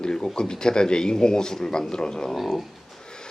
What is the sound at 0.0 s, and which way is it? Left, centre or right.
A man's voice, centre.